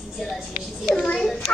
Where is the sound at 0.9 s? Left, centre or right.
Centre.